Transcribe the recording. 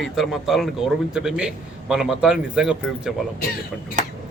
ఇతర మతాలను గౌరవించడమే మన మతాన్ని నిజంగా ప్రేమించే వాళ్ళం అని చెప్పంటున్నాను.